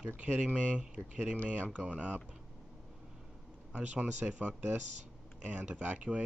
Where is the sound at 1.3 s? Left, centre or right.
Left.